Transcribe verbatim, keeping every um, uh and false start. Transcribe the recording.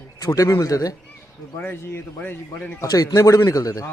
छोटे भी मिलते थे? तो बड़े चाहिए तो बड़े बड़े निकाल। अच्छा, इतने बड़े भी निकलते थे?